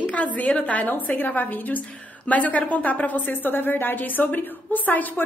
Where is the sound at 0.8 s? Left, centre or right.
Left.